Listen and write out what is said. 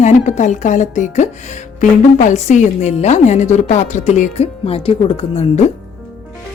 ഞാനിപ്പോൾ തൽക്കാലത്തേക്ക് വീണ്ടും പൾസ് ചെയ്യുന്നില്ല. ഞാനിതൊരു പാത്രത്തിലേക്ക് മാറ്റി കൊടുക്കുന്നുണ്ട്.